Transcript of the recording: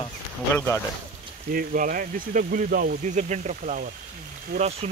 Mughal garden. ये वाला है। This is the Gul Dawood, this is winter flower पूरा।